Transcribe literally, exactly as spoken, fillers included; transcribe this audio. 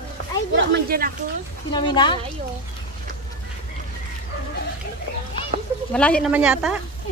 Ay, Wala man dyan ako. Pinamina? Malayo naman yata.